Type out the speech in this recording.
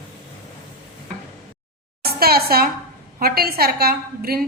मस्त असा हॉटेलसारखा ग्रीन.